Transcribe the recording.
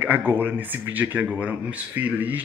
Agora, nesse vídeo aqui agora, uns feliz.